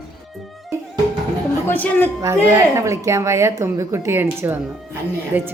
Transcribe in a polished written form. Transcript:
വകുവേട്ടനെ വിളിക്കാൻ പോയാൽ തുമ്പിക്കുട്ടി എണിച്ചു വന്നു. ഇത്.